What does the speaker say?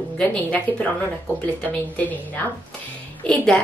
Lunga nera che però non è completamente nera ed è